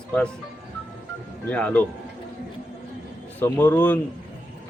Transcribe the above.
आसपास मी आलो. समोरून.